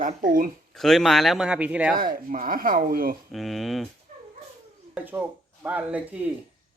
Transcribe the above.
ร้านปูน เคยมาแล้วเมื่อ5 ปีที่แล้ว ใช่หมาเห่าอยู่ อืม โชคบ้านเลขที่